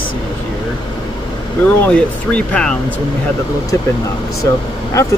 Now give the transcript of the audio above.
See here. We were only at 3 pounds when we had that little tip-in knock. So after